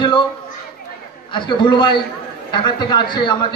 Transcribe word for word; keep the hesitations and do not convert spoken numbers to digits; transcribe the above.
ছিল। আজকে ভুলু ভাই ঢাকা থেকে আসছে আমাকে।